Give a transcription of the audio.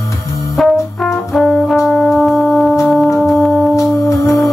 (no speech)